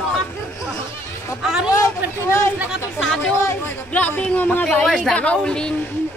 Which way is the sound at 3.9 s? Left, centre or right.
Left.